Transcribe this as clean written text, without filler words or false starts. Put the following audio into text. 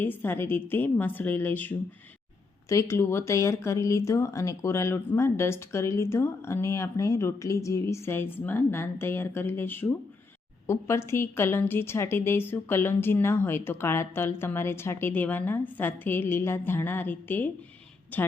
સારી રીતે મસળી લઈશું. તો એક લુવો તૈયાર કરી લીધો અને કોરા લોટમાં ડસ્ટ કરી લીધો અને આપણે રોટલી જેવી સાઇઝમાં નાન તૈયાર કરી લઈશું. ઉપરથી કલોંજી છાંટી દઈશું. કલોંજી ન હોય તો કાળા તલ તમારે છાંટી દેવાના, સાથે લીલા ધાણા આ રીતે.